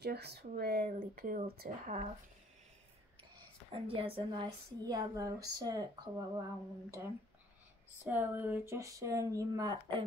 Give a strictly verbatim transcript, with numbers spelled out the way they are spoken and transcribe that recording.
Just really cool to have. And he has a nice yellow circle around him. So we were just showing you my um,